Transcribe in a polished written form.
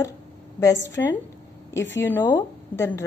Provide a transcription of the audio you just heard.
Best friend? If you know, then